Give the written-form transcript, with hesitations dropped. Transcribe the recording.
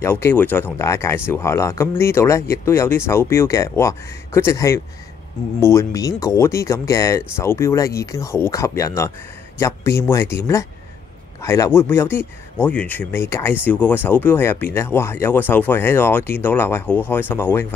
有機會再同大家介紹下啦。咁呢度呢，亦都有啲手錶嘅，哇！佢淨係門面嗰啲咁嘅手錶呢，已經好吸引啦。入邊會係點呢？係啦，會唔會有啲我完全未介紹過嘅手錶喺入邊呢？哇！有個售貨員喺度，我見到啦，喂，好開心啊，好興奮。